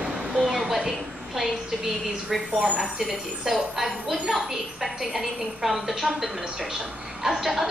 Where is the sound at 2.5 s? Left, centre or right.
Right.